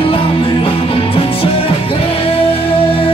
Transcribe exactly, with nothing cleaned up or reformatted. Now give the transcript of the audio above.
Love me, I'm to.